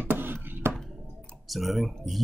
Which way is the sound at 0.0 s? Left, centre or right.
Right.